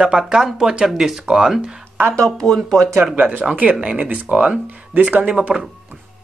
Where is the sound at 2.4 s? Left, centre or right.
Centre.